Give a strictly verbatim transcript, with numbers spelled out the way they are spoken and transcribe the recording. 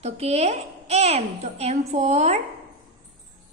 તો કે એમ. તો એમ ફોર.